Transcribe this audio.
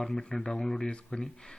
ఫార్మెట్ను download చేసుకొని.